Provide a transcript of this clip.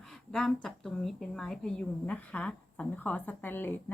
ด้ามจับตรงนี้เป็นไม้พยุงนะคะ สันคอสแตนเลส